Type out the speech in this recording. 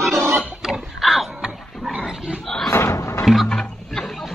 Ow!